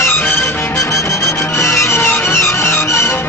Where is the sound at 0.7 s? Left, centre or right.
Left.